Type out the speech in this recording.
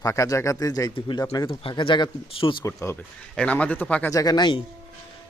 ফাঁকা জায়গাতে যাইতে হইলে আপনাকে তো ফাঁকা জায়গা চুজ করতে হবে। এখন আমাদের তো ফাঁকা জায়গা নাই।